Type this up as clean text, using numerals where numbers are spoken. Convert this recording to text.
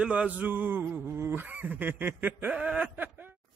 Azul.